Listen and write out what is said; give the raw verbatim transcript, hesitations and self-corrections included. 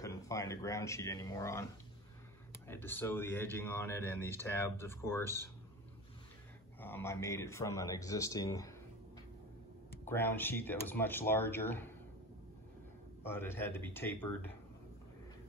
Couldn't find a ground sheet anymore on. I had to sew the edging on it and these tabs, of course. Um, I made it from an existing ground sheet that was much larger, but it had to be tapered.